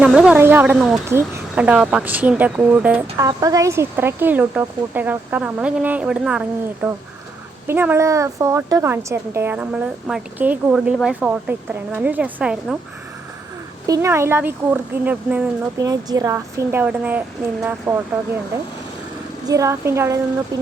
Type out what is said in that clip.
നമ്മൾ കുറേ അവിടെ നോക്കി കണ്ടോ പക്ഷീന്റെ കൂട്. അപ്പോൾ ഗൈസ് ഇത്രയൊക്കെ ഉള്ളൂ കേട്ടോ കൂട്ടുകളൊക്കെ. നമ്മളിങ്ങനെ ഇവിടുന്ന് ഇറങ്ങി കേട്ടോ. പിന്നെ നമ്മൾ ഫോട്ടോ കാണിച്ചു തരണ്ടേ, നമ്മൾ മടിക്കേരി കൂർഗിൽ പോയ ഫോട്ടോ ഇത്രയാണ്, നല്ല രസമായിരുന്നു. പിന്നെ I love you കൂർഗിന്റെ അവിടെ നിന്നു. പിന്നെ ജിറാഫിന്റെ അവിടെ നിന്ന ഫോട്ടോ ഒക്കെ ഉണ്ട്. ജിറാഫിന്റെ അവിടെ നിന്നു. പിന്നെ.